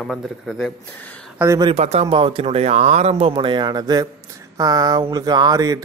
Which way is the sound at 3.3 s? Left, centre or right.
Right.